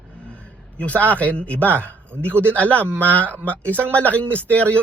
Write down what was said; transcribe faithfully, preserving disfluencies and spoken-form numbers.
Yung sa akin, iba. Hindi ko din alam. Ma, ma- isang malaking misteryo.